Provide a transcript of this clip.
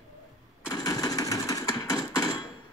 (no speech)